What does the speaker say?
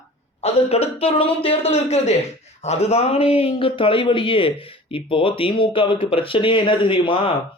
அதற்கடுத்த வருடமும் தேர்தல் இருக்கிறதே, அதுதானே இங்க தலைவலியே. இப்போ திமுகவுக்கு பிரச்சனையே என்ன தெரியுமா?